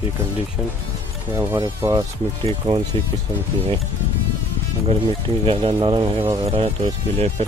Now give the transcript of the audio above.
की कंडीशन कि हमारे पास मिट्टी कौन सी किस्म की है। अगर मिट्टी ज़्यादा नरम है वगैरह है तो इसके लिए फिर।